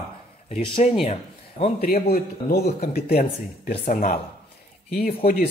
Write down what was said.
решения, он требует новых компетенций персонала. И в ходе